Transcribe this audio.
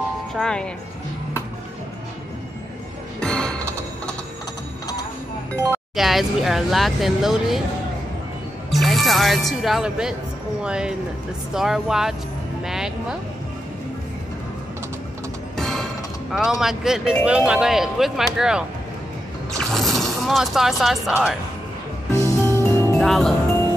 Trying. Guys, we are locked and loaded. Back to our $2 bets on the Star Watch Magma. Oh my goodness, where's my girl? Where's my girl? Come on, star, star, star. Dollar.